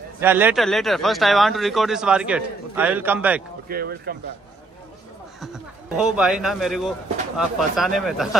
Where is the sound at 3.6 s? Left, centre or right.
Right.